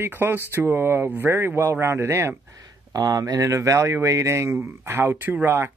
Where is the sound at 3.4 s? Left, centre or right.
Right.